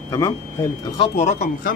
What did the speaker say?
تمام. حلو. الخطوة رقم 5.